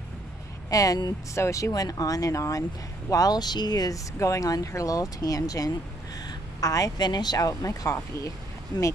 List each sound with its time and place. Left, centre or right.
0.7 s speech: left
1.3 s speech: left
1.7 s speech: left
3.1 s speech: left
4.2 s speech: left
8.7 s speech: left